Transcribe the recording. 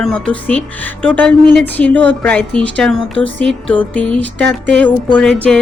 মতো seat. Total মিলে ছিল প্রায় 30টার মতো সিট। তো 30টাতে উপরে যে